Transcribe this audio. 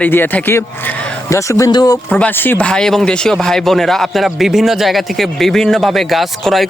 দিয়ে থাকি। দর্শকবিন্দু, প্রবাসী ভাই এবং দেশীয় ভাই বোনেরা, আপনারা বিভিন্ন জায়গা থেকে বিভিন্নভাবে গাছ ক্রয়।